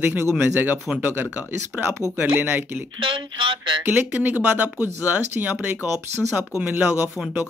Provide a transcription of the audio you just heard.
देखने को मिल जाएगा फोन टॉकर का, इस पर आपको कर लेना है क्लिक। क्लिक करने के बाद आपको जस्ट यहाँ पर एक ऑप्शन आपको मिल रहा होगा फोन टॉकर।